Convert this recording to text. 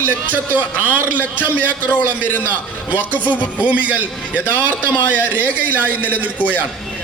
6 ലക്ഷം ഏക്കറോളം വരുന്ന വഖഫ് ഭൂമികൾ യഥാർത്ഥമായ രേഖയിലായി നിലനിൽക്കുകയാണ്.